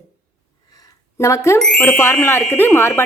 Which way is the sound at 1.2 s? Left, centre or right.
Left.